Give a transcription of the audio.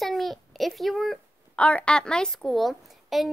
Send me, if you are at my school and